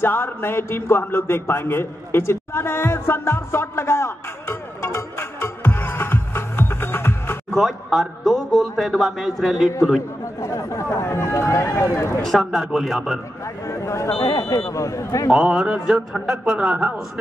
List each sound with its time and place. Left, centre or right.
0.0 s a man's voice: left
7.5 s a man's voice: centre
10.4 s speech: left
12.4 s a man's voice: centre
13.7 s speech: left
14.1 s speech: left
14.7 s speech: left
15.3 s speech: centre